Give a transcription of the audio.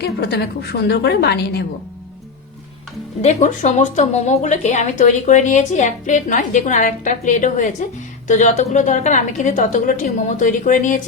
প্রথমে খুব সুন্দর করে বানিয়ে নেব। দেখুন, সমস্ত মোমোগুলোকে আমি তৈরি করে নিয়েছি, এক প্লেট নয়, দেখুন আর একটা প্লেটও হয়েছে। তো যতগুলো দরকার আমি কিন্তু ততগুলো ঠিক মোমো তৈরি করে নিয়েছি।